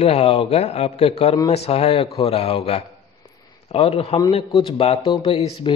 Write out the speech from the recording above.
रहा होगा, आपके कर्म में सहायक हो रहा होगा। और हमने कुछ बातों पे इस।